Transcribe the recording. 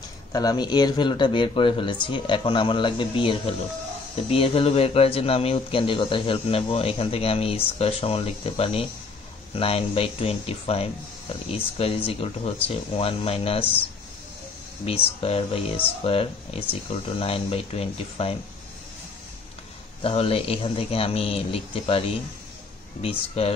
তাহলে আমি এর ভ্যালুটা বের করে ফেলেছি, এখন আমার লাগবে বি এর ভ্যালু। তো বি এর ভ্যালু বের করার জন্য আমি উৎকেন্দ্রিকতার হেল্প নেব। এখান থেকে আমি স্কোয়ার সমান লিখতে পারি 9/25। তাহলে e square is equal to হচ্ছে 1 minus b square by a square is equal to 9/25। তাহলে এখান থেকে আমি লিখতে পারি বি স্কোয়ার।